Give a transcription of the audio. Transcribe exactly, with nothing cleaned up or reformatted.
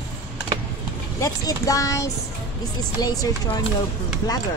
Let's eat, guys. This is Laser Sean, your vlogger.